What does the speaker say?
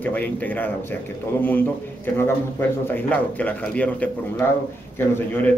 Que vaya integrada, o sea, que todo mundo, que no hagamos esfuerzos aislados, que la alcaldía no esté por un lado, que los señores.